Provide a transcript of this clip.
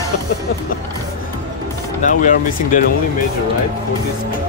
Now we are missing their only major, right? For this.